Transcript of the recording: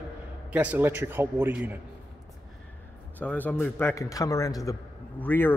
Gas electric hot water unit. So as I move back and come around to the rear